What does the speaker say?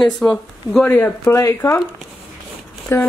Smo, gori je plejka.